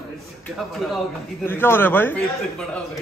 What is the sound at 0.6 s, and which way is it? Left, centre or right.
A man's voice, centre.